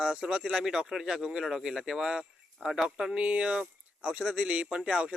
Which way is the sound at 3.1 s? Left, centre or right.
Right.